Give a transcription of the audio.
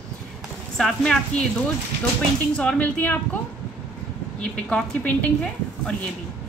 साथ में आपकी ये दो पेंटिंग्स और मिलती हैं आपको। ये पिकॉक की पेंटिंग है और ये भी।